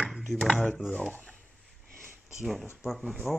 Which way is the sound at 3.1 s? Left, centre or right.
Centre.